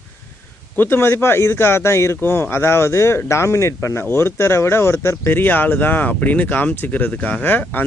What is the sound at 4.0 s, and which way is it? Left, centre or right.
Speech, left.